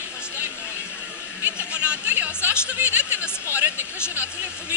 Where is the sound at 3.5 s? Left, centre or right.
Right.